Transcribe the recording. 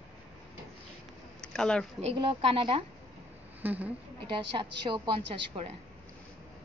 Colourful. এগুলো Canada. হুম হুম। এটা 750 করে।